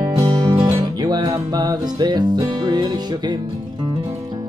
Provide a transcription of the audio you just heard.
Though I knew our mother's death had really shook him.